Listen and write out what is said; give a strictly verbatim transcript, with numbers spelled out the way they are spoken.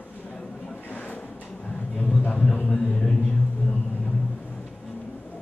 โยมพวกเราพนมมือด้วยนะครับพนมมือครับ